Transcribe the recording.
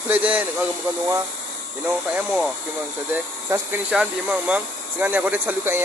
Play de, ning·a gimikan donga. Ino ka·emo, kimang sade. Sas knisan bimang mang. Chinga niakode chalu ka·enga.